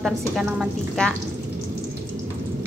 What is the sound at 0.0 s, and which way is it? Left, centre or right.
A woman's voice, centre.